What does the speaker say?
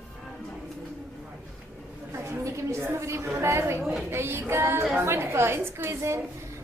Can you give me just move it even better? There you go. Wonderful. And squeeze in.